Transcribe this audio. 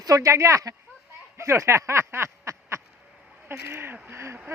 สุดอย่างเนี้ย สุดแล้ว